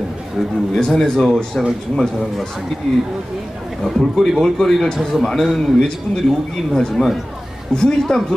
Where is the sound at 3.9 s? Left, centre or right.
Centre.